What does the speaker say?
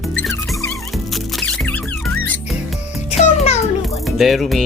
처음 나오는 거네. 네, 루미.